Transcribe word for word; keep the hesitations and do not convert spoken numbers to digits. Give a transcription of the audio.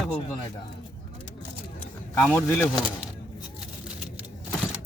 ফলতো না, এটা কামড় দিলে ফলবো।